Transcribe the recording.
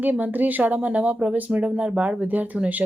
મંત્રીએ શાળામાં નવા પ્રવેશ મેળવનાર બાળ વિદ્યાર્થીઓને.